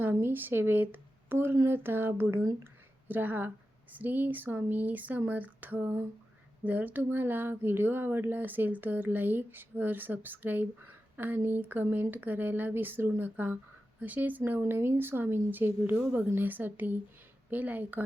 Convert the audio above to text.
स्वामी सेवेत पूर्णतः बुडून राहा. श्री स्वामी समर्थ. जर तुम्हाला व्हिडिओ आवडला असेल तर like, share, subscribe आणि कमेंट करायला विसरू नका. असेच नवनवीन स्वामींचे व्हिडिओ बघण्यासाठी बेल आयकॉन.